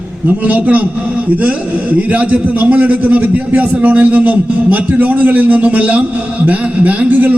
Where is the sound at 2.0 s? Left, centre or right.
Right.